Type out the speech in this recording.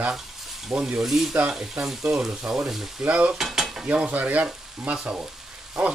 La bondiolita, están todos los sabores mezclados y vamos a agregar más sabor. Vamos